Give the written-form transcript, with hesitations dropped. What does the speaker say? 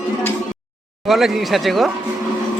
ভালো জিনিস আছে গো।